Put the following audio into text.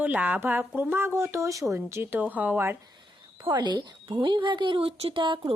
Lava ক্রমাগত সঞ্চিত হওয়ার ফলে ভূমিভাগের উচ্চতা।